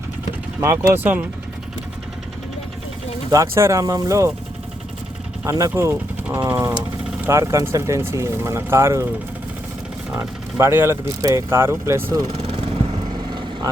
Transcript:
మా కోసం ద్రాక్షారామంలో అన్నకు కార్ కన్సల్టెన్సీ, మన కారు బాడిగలకు తిప్పే కారు ప్లస్.